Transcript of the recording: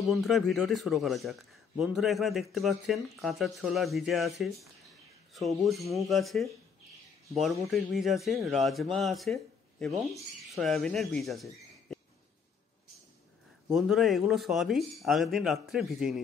বন্ধুরা, ভিডিওটি শুরু করা যাক। বন্ধুরা, এখানে দেখতে পাচ্ছেন কাঁচা ছোলা ভিজে আছে, সবুজ মুগ আছে, বরবটির বীজ আছে, রাজমা আছে এবং সয়াবিনের বীজ আছে। বন্ধুরা, এগুলো সবই আগের দিন রাত্রে ভিজিয়ে নিই।